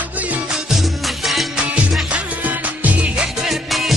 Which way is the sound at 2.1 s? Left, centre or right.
Right.